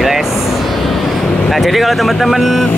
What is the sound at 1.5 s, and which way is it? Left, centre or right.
Speech, centre.